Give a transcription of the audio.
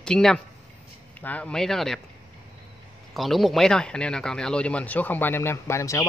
95. Đó, máy rất là đẹp. Còn đúng một máy thôi, anh em nào cần thì alo cho mình số 0355 356.